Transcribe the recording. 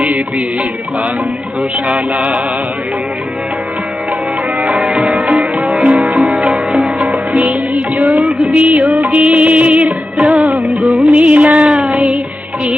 পৃথিবীর পান্থশালায়। এই যোগ বিয়োগের রঙ্গ মেলায়।